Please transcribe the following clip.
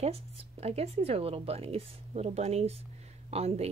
I guess these are little bunnies. Little bunnies on the